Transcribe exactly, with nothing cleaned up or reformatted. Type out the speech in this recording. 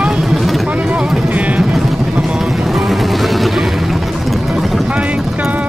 On the road again. I'm on the road again. I ain't got.